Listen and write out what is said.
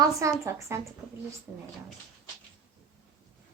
Al sen tak. Sen takabilirsin herhalde.